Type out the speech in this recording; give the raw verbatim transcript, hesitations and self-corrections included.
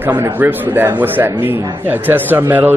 Coming to grips with that, and what's that mean? Yeah, it tests our mettle.